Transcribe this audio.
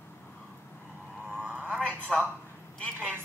Alright, so he pays.